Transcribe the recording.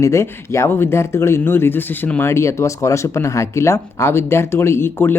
ಇದೆ. ಯಾವ ವಿದ್ಯಾರ್ಥಿಗಳು ಇನ್ನೂ ರಿಜಿಸ್ಟ್ರೇಷನ್ ಮಾಡಿ ಅಥವಾ ಸ್ಕಾಲರ್ಶಿಪ್ಪನ್ನು ಹಾಕಿಲ್ಲ, ಆ ವಿದ್ಯಾರ್ಥಿಗಳು ಈ ಕೂಡಲೇ.